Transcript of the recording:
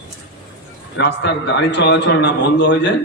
রাস্তার গাড়ি চলাচল না বন্ধ হয়ে যায়।